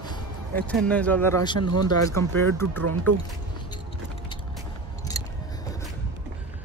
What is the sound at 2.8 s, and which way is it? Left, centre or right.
Speech, right.